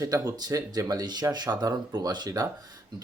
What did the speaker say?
সেটা হচ্ছে যে মালয়েশিয়ার সাধারণ প্রবাসীরা।